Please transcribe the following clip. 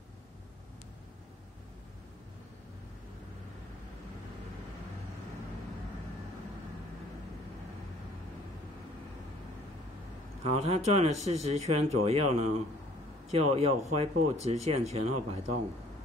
好，它转了40圈左右呢，就又恢复直线前后摆动。